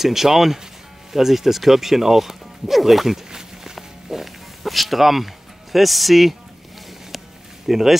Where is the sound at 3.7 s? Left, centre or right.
Centre.